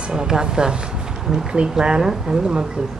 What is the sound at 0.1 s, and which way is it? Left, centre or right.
Speech, centre.